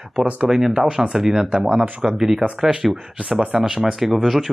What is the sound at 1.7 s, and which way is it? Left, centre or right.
Speech, right.